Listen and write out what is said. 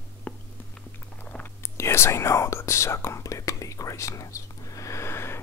Yes, I know that's a completely craziness.